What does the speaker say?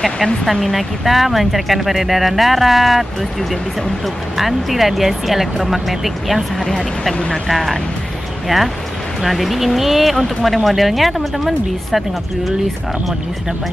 Meningkatkan stamina kita, melancarkan peredaran darah, terus juga bisa untuk anti radiasi elektromagnetik yang sehari-hari kita gunakan ya. Nah, jadi ini untuk model-modelnya teman-teman bisa tinggal pilih. Sekarang modelnya sudah banyak.